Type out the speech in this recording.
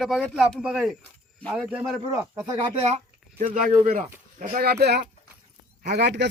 बघितलं आपण, बघा हे. मागे कॅमेरा फिरवा. कसा घाट आहे हा? तेच जागे उभे राहा. कसा घाट आहे हा? हा घाट कसा?